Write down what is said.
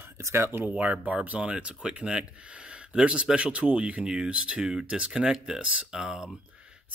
It's got little wire barbs on it. It's a quick connect. There's a special tool you can use to disconnect this. It's